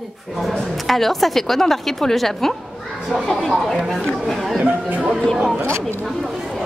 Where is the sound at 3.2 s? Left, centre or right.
Centre.